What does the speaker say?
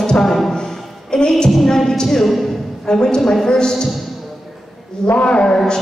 Time. In 1892, I went to my first large